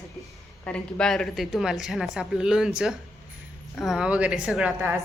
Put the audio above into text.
कारण की बाहेर रडते. तुम्हाला छान असं आपलं लोणचं वगैरे सगळं आता आज.